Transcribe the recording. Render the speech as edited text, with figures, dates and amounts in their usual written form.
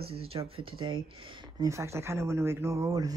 This is a job for today, and in fact I kind of want to ignore all of